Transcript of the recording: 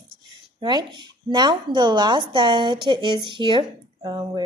Right now the last that is here, where